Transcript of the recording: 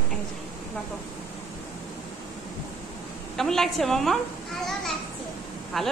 এই যে দেখো কেমন লাগছে মামা? ভালো লাগছে। ভালো।